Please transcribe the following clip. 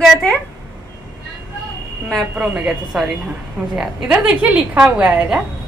गए थे मैप्रो में गए थे, सॉरी हाँ मुझे याद। इधर देखिए लिखा हुआ है।